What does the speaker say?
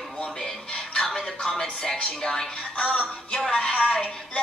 Woman come in the comment section going, "Oh, you're a hoe.